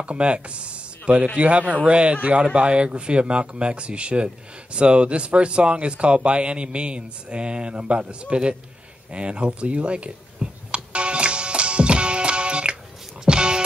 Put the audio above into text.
Malcolm X. But if you haven't read the autobiography of Malcolm X, you should. So this first song is called By Any Means, and I'm about to spit it, and hopefully you like it.